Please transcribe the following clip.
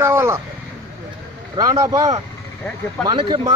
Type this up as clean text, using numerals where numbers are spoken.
రావాలా రాండాపా మనకి.